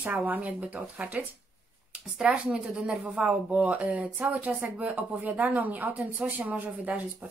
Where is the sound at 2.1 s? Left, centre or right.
Right.